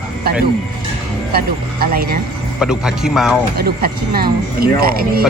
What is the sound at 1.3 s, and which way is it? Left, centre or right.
Speech, right.